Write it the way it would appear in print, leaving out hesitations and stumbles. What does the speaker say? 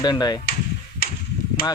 दंड आहे.